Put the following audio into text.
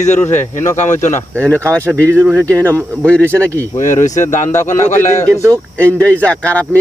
ব্রিজের উঠে এনো কাম হইতো না। এনে কামার ব্রিজের উঠে কি এনে বই রয়েছে নাকি? বইয়ে রইছে দান্দা কোনা করলে। প্রতিদিন কিন্তু এন্দাই যা খারাপ।